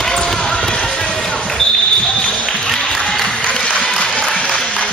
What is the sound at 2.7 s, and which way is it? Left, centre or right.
Applause, centre.